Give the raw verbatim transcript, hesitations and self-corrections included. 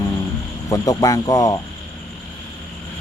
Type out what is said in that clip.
ฝนตกบ้างก็